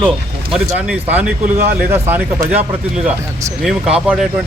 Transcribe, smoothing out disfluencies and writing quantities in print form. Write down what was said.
మరి దాన్ని స్థానికులుగా లేదా స్థానిక ప్రజాప్రతినిధులుగా మేము కాపాడేటువంటి.